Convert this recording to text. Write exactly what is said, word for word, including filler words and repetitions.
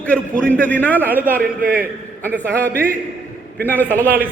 புரிந்ததினால் அழுதார் என்று அந்த சஹாபி பின்னால் ஸல்லல்லாஹு அலைஹி.